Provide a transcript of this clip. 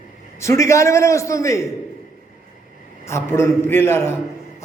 సుడిగాలి వలె వస్తుంది. అప్పుడు ప్రియులారా,